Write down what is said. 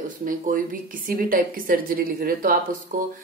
उसमें कोई भी किसी भी टाइप की सर्जरी लिख रहे हो तो आप उसको